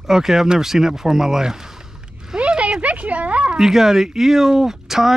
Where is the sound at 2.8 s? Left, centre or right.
Right.